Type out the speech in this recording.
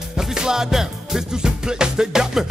As we slide down, pistols in place, they got me.